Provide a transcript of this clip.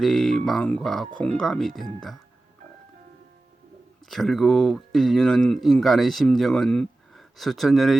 마음과 공감이 된다. 결국 인류는 인간의 심정은 수천 년의